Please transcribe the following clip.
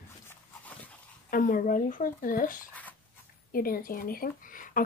And we're ready for this. You didn't see anything.